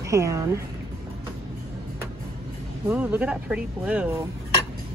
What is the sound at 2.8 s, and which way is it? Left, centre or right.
Speech, centre.